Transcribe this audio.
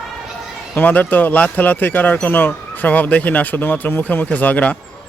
তোমাদের তো লাথালাথি করার কোনো স্বভাব দেখি না, শুধুমাত্র মুখে মুখে ঝগড়া।